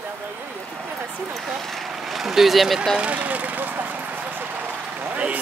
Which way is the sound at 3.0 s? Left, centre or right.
Right.